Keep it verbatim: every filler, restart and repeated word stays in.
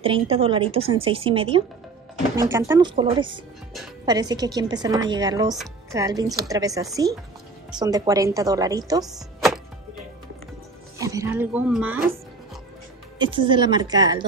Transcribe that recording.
treinta dolaritos en seis y medio. Me encantan los colores. Parece que aquí empezaron a llegar los Calvins otra vez así. Son de cuarenta dolaritos. A ver, algo más. Esto es de la marca Aldo.